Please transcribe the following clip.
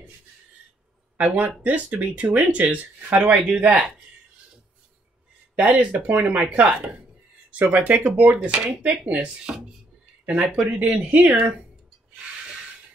I want this to be 2 inches. How do I do that? That is the point of my cut. So if I take a board the same thickness and I put it in here,